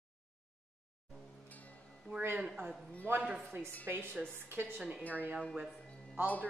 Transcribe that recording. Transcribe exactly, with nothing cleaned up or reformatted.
We're in a wonderfully spacious kitchen area with alder.